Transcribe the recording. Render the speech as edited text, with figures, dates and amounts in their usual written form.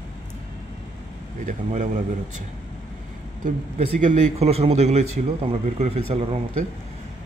এই দেখেন ময়লাগুলো বের হচ্ছে। তো বেসিক্যালি খোলসের মধ্যে এগুলোই ছিল, তো আমরা বের করে ফেলছি আল্লাহর রহমতে।